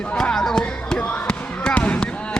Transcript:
5 6 7 9 10.